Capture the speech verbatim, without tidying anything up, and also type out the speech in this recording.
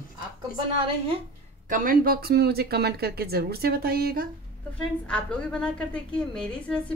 आप कब बना रहे हैं कमेंट बॉक्स में मुझे कमेंट करके ज़रूर से बताइएगा। तो फ्रेंड्स, आप लोग भी बना कर देखिए मेरी इस रेसिपी।